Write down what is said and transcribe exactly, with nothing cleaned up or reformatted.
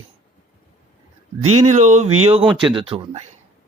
దీనిలో వియోగం చెందుతూ ఉన్నాయి.